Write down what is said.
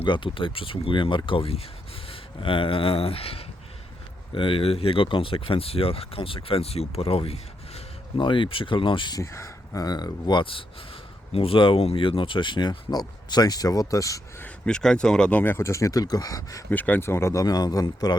Tutaj przysługuje Markowi, jego konsekwencji, uporowi, no i przychylności władz muzeum i jednocześnie, no, częściowo też mieszkańcom Radomia, chociaż nie tylko mieszkańcom Radomia, no, ten